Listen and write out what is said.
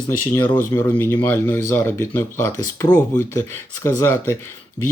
Визначення розміру мінімальної заробітної плати. Спробуйте сказати, в